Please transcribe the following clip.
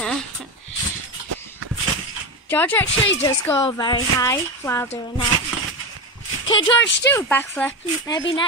George actually does go very high while doing that. Can George do a backflip? Maybe next.